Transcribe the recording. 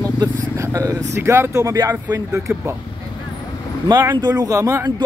ينظف سيجارته ما بيعرف وين بده يكبها، ما عنده لغة، ما عنده.